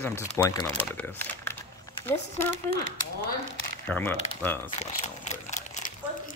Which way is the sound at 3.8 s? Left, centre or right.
Centre.